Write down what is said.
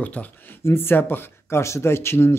Otaq. İndi isə bax qarşıda 2-nin.